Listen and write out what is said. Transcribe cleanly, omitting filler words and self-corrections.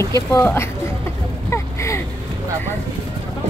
Thank you po.